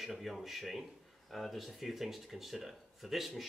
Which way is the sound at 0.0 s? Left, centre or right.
Centre.